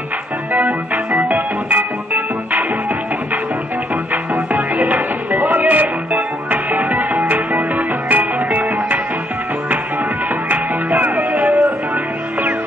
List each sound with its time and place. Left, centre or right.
0.5 s organ: right
3.9 s music: right
10.5 s music: right